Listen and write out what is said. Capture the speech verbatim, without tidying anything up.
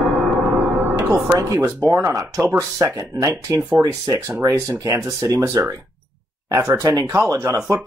Michael Franke was born on October second, nineteen forty-six, and raised in Kansas City, Missouri. After attending college on a football